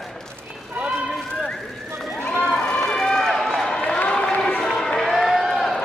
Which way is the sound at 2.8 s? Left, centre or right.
Centre.